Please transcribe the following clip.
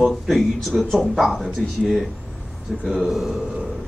对于这个重大的这些这个。